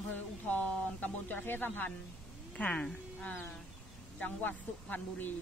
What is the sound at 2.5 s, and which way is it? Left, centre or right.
A man's voice, left.